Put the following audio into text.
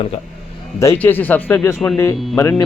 కనుక దయచేసి సబ్స్క్రైబ్ చేసుకోండి. మరిన్ని.